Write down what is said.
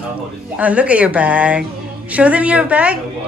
Oh, look at your bag. Show them your bag.